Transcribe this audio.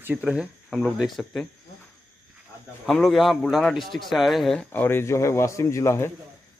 चित्र है, हम लोग देख सकते हैं। हम लोग यहाँ बुल्ढाना डिस्ट्रिक्ट से आए हैं और ये जो है वासिम जिला है।